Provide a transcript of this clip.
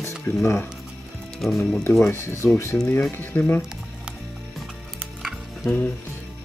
На даному девайсі зовсім ніяких нема.